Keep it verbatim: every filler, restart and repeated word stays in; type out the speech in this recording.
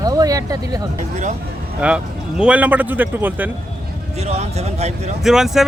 ওই একটা দিলে হবে। জিরো। মোবাইল নাম্বারটা যদি একটু বলতেন। Zero one seven five zero. Zero one seven.